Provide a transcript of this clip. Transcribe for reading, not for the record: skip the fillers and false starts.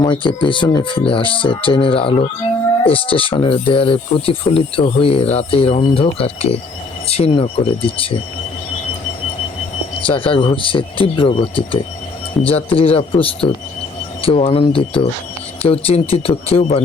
সময়কে পেছনে ফেলে আসছে। ট্রেনের আলো স্টেশনের দেয়ালে প্রতিফলিত হয়ে রাতের অন্ধকারকে ছিন্ন করে দিচ্ছে। চাকা ঘুরছে তীব্র গতিতে। যাত্রীরা প্রস্তুত, কেউ আনন্দিত, কেউ চিন্তিত, কেউ বা।